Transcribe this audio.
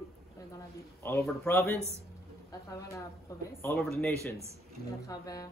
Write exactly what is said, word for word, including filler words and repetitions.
euh, dans la ville, all over the province, à travers la province, all over the nations. À travers.